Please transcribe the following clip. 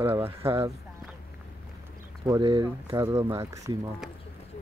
Para bajar por el Cardo Máximo.